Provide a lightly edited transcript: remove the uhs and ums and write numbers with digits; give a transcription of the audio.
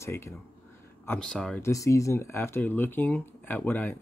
Taking him. I'm sorry. This season, after looking at what I